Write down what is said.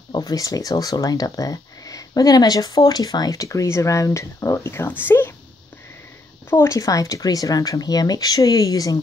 Obviously it's also lined up there. We're going to measure 45 degrees around. Oh, you can't see. 45 degrees around from here. Make sure you're using